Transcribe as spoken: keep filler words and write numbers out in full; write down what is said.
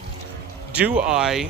Do I